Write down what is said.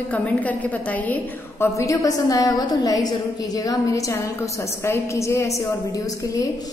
Comment करके बताइए, और वीडियो पसंद आया होगा तो लाइक जरूर कीजिएगा, मेरे चैनल को सब्सक्राइब कीजिए ऐसे और वीडियोस के लिए।